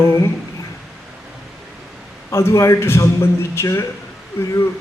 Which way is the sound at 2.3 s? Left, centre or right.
Left.